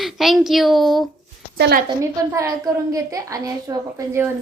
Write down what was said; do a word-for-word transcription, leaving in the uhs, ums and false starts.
Thank you. चला, आता मी पण फराळ करून घेते आणि अश्वा पण जेवण.